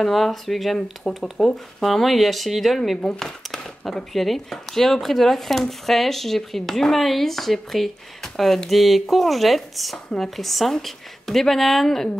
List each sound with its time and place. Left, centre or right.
0.0 s speech: centre
1.0 s speech: centre
3.0 s speech: centre
3.8 s speech: centre